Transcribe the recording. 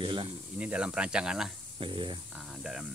Ini dalam perancangan lah. Iya. Dalam.